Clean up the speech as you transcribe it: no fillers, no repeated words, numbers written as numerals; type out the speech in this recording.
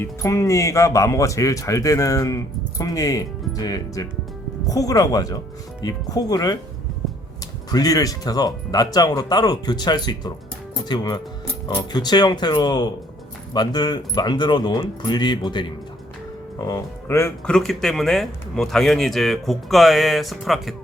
이 톱니가 마모가 제일 잘 되는 톱니 이제 cog라고 하죠. 이 cog를 분리를 시켜서 낫장으로 따로 교체할 수 있도록 어떻게 보면 교체 형태로 만들어 놓은 분리 모델입니다. 그렇기 때문에 뭐 당연히 이제 고가의 sprocket.